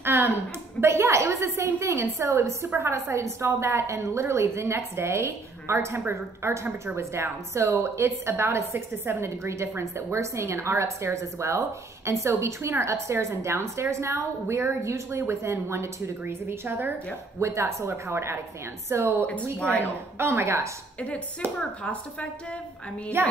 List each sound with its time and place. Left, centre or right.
0.0 s a woman's voice: right
17.4 s a woman's voice: right
23.2 s music: right